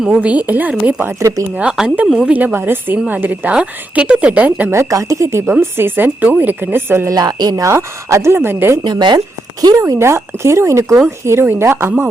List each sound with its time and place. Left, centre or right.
0.1 s a woman's voice: right
1.8 s speech: centre
2.1 s a woman's voice: centre
4.7 s speech: right
5.5 s a woman's voice: right
7.1 s a woman's voice: right
7.6 s speech: right
8.8 s speech: right
10.0 s speech: right